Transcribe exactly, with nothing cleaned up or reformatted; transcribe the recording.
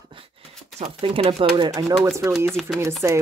Stop thinking about it. I know it's really easy for me to say,